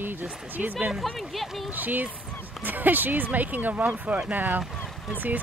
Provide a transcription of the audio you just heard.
She's gonna come and get me. She's making a run for it now. She's